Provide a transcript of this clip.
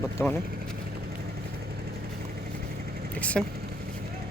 বর্তমানে, দেখছেন।